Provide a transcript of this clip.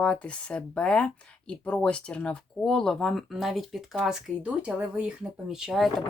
Себе і простір навколо. Вам навіть підказки йдуть, але ви їх не помічаєте.